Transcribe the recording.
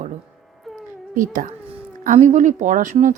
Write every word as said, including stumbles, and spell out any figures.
করো। পিতা, আমি বলি পড়াশুনো।